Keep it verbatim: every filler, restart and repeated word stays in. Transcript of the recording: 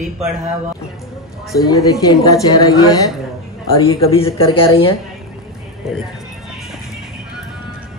पढ़ावा। तो ये देखिए इनका चेहरा ये है और ये कभी से कर क्या रही है, ये देखिए।